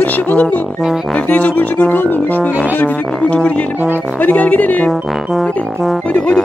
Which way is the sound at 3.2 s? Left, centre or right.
Left.